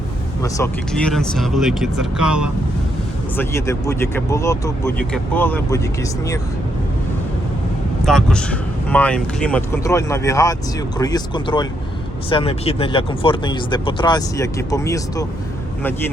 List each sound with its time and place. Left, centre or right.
0.4 s speech: centre
3.3 s speech: centre
8.0 s speech: centre